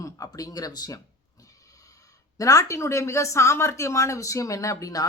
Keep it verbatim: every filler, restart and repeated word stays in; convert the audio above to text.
அப்படிங்கிற விஷயம். இந்த நாட்டினுடைய மிக சாமர்த்தியமான விஷயம் என்ன அப்படின்னா.